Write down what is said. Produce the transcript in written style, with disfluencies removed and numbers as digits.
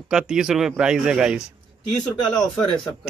का 30 रुपये प्राइस है गाइस। 30 रुपये वाला ऑफर है सबका।